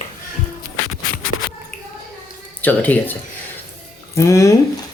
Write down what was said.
চলো ঠিক আছে। হুম।